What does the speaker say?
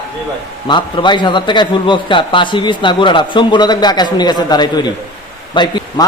জি ভাই। মাত্র 22,000 টাকায় ফুল বক্স খাট, পাশি বিছ না গোড়া ডাব, সম্পূর্ণ থাকবে আকাশমণি গাছের দ্বারাই তৈরি ভাই।